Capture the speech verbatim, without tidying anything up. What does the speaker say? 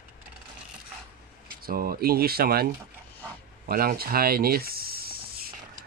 So, English naman. Walang Chinese.